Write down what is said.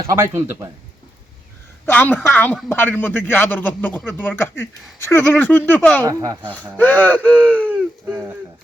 সবাই শুনতে পায়। তা আমরা আমার বাড়ির মধ্যে কি আদর যত্ন করে তোমার কাকি, সেটা তোমরা শুনতে পাও? হ্যাঁ।